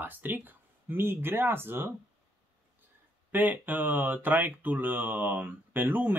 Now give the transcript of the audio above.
Gastric migrează pe traiectul, pe lumenul.